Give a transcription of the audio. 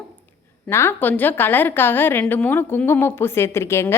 நான் கொஞ்சம் கலருக்காக 2-3 குங்குமப்பூ சேர்த்துருக்கேங்க.